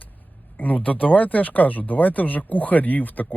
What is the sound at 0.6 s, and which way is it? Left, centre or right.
Speech, left.